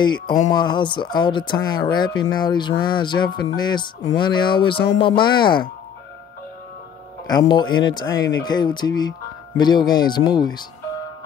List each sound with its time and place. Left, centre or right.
0.0 s speech: centre
7.2 s speech: centre